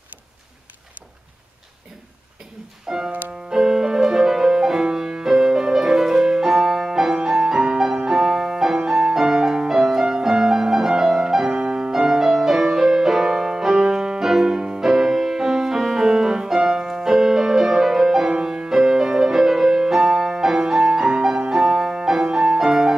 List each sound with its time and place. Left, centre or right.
2.9 s music: centre
18.3 s music: centre